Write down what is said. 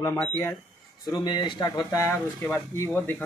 आती है। शुरू में ये स्टार्ट होता है और उसके बाद ई वो दिखा।